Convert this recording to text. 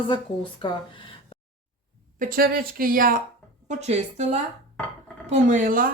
Закуска. Печерички я почистила, помила.